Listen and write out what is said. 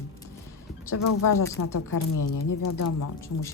Trzeba uważać na to karmienie. Nie wiadomo, czy mu się